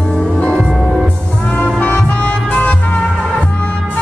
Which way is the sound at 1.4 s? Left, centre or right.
Left.